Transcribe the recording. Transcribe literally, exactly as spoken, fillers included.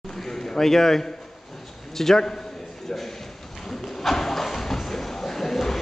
Away you go. See Jack.